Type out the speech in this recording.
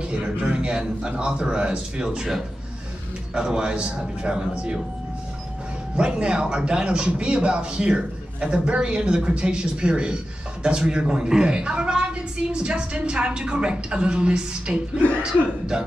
During an unauthorized field trip. Otherwise, I'd be traveling with you. Right now, our dino should be about here, at the very end of the Cretaceous period. That's where you're going today. I've arrived, it seems, just in time to correct a little misstatement. Dr.